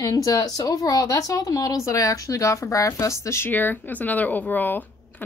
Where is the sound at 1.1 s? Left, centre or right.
Left.